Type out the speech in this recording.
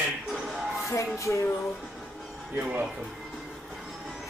Thank you. You're welcome.